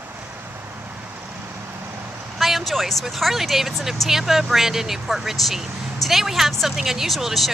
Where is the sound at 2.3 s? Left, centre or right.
Centre.